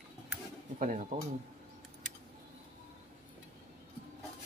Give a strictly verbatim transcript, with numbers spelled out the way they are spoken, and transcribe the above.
Nhưng phần này nó tốt hơn.